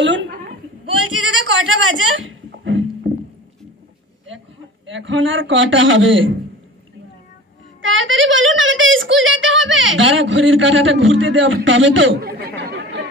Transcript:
বলুন। বলছি দাদা, কটা বাজে? এখন আর কটা হবে? তাড়াতাড়ি বলুন, আমাদের স্কুল যেতে হবে। দাঁড়া, ঘড়ির কাঁটাটা ঘুরতে দেওয়া তবে তো।